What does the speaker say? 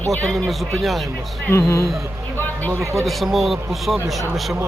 Роботами ми зупиняємось. І воно виходить само по собі, що ми ще можемо.